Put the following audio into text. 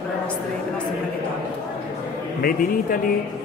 Le nostre proprietà. Made in Italy.